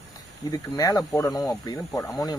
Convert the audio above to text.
இதுக்கு மேலே போடணும் அப்படின்னு அமோனியம்.